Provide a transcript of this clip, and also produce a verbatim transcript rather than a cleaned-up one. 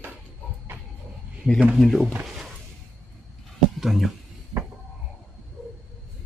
May laman yung loob. Ito nyo.